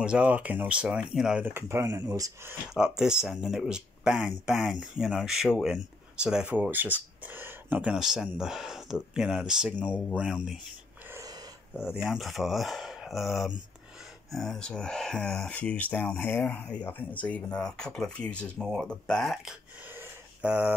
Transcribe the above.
Was arcing or something, you know, the component was up this end and it was bang, bang, you know, shorting. So therefore it's just not going to send the you know, the signal round the amplifier. There's a fuse down here. I think there's even a couple of fuses more at the back.